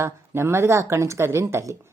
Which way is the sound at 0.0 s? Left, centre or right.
Right.